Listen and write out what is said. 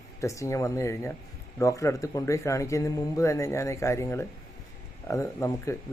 Testing വന്നു കഴിഞ്ഞാൽ ഡോക്ടറെ അടുത്ത് കൊണ്ടുപോയി കാണിക്കുന്നതിന് മുമ്പ് തന്നെ ഞാൻ ഈ കാര്യങ്ങൾ അത് നമുക്ക്.